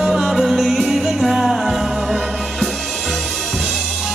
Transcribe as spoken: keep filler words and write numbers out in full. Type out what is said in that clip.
I believe in how.